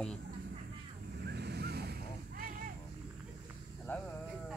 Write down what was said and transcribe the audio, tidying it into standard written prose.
ឥឡូវ។